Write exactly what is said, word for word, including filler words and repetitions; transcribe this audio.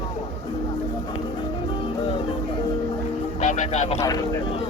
ตามรายการประกอบ